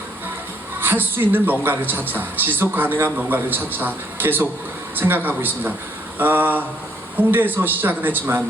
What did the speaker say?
할 수 있는 뭔가를 찾자, 지속 가능한 뭔가를 찾자 계속 생각하고 있습니다. 홍대에서 시작은 했지만.